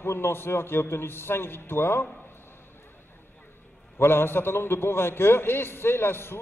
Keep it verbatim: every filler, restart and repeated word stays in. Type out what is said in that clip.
Moon Dancer qui a obtenu cinq victoires. Voilà, un certain nombre de bons vainqueurs. Et c'est la souche.